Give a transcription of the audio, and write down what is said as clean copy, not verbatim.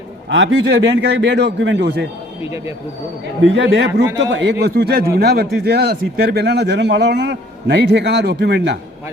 આપ્યું છે બેન, કે બે ડોક્યુમેન્ટ જોશે. બીજા બે પ્રૂફ. બીજા બે પ્રૂફ તો એક વસ્તુ છે, જૂના વસ્તી છે, 70 પહેલાના જન્મવાળાઓના નહીં ઠેકાણા ડોક્યુમેન્ટના.